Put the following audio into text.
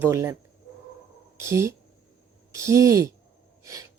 বললেন, কি কি?